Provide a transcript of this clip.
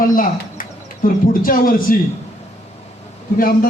पडला तर पुढच्या वर्षी तुम्ही आमदार.